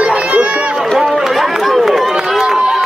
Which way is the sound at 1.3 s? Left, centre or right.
Centre.